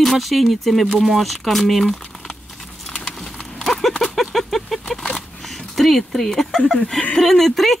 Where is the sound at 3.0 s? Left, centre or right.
Centre.